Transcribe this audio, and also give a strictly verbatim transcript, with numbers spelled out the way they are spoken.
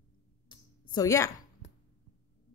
So yeah.